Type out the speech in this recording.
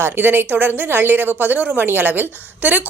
இதனைத் தொடர்ந்து நள்ளிரவு 11 மணி அளவில்.